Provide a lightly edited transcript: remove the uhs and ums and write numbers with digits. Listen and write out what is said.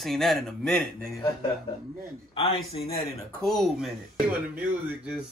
Seen that in a minute, nigga. I ain't seen that in a cool minute. When the music just.